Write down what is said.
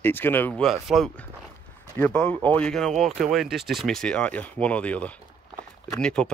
It's going to float your boat, or you're going to walk away and just dismiss it, aren't you? One or the other. Nip up.